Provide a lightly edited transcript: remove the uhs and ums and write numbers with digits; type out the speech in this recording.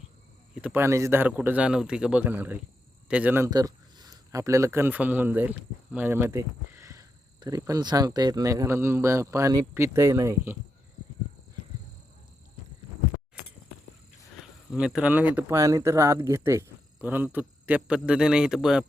इथं पाण्याची धार कुठं जाणवते का बघणार आहे. त्याच्यानंतर आपल्याला कन्फर्म होऊन जाईल माझ्या मते. तरी पण सांगता येत नाही, कारण पाणी पितंय नाही. मित्रांनो, इथं पाणी तर आत घेते, परंतु त्या पद्धतीने इथं.